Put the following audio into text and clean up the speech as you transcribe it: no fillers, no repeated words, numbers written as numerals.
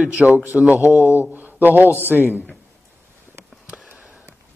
Jokes and the whole scene.